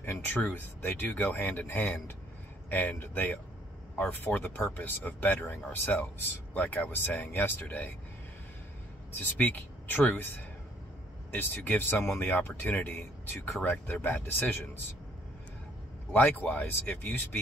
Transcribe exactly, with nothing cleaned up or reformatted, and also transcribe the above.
And truth, they do go hand in hand, and they are for the purpose of bettering ourselves. Like I was saying yesterday, to speak truth is to give someone the opportunity to correct their bad decisions. Likewise, if you speak